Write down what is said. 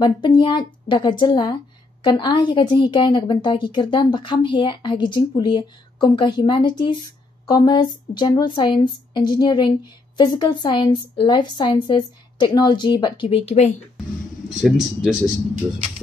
Ban penyat da ka jela kan ai ka jing hikai nak banta ki kerdan bakham he ha gi jing puli kom ka humanities, commerce, general science, engineering, physical science, life sciences, technology bat kiwe kiwe. Since this is the